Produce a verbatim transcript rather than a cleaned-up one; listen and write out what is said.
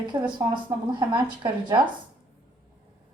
Ve sonrasında bunu hemen çıkaracağız.